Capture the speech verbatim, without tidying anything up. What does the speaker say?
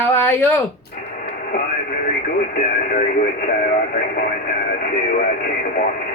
How are you? I'm very good, uh, very good. So I bring mine uh, to uh, ten watts.